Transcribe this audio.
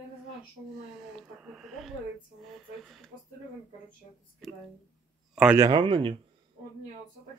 Я не знаю, що вона йому так не подобається, але це я тільки постелю, він, коротше, це скидає. А лягав на нього? От ні, оце так.